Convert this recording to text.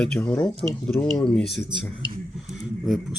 Третього року, другого місяця. Випуск.